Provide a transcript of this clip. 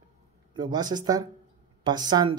Lo vas a estar pasando.